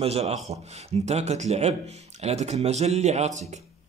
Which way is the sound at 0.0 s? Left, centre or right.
Right.